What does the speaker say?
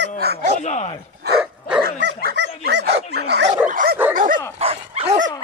Pozor! Pozor! Tak je, pozor!